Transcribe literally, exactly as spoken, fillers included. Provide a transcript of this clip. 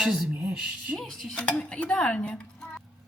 Się zmieści. Zmieści się, zmie- idealnie.